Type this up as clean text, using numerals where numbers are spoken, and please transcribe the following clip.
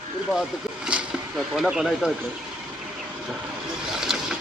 ഒരു ഭാഗത്തേക്ക് കൊല കൊലായിട്ടാണ് നിൽക്കുന്നത്.